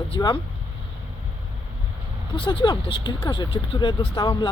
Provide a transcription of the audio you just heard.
Posadziłam. Posadziłam też kilka rzeczy, które dostałam.